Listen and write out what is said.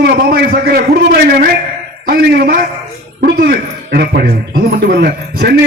Palm oil சர்க்கரை கொடுத்தமா இல்லையானே? வாங்குனீங்களா? கொடுத்தது எடப்பாடி. அது மட்டுமல்ல, சென்னை.